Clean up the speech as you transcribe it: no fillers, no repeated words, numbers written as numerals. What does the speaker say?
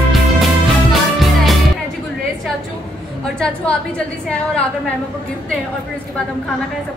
हैं जी गुलरेज चाचू, और चाचू आप भी जल्दी से आए और आकर मैम को गिफ्ट दें और फिर उसके बाद हम खाना खाएं। सब।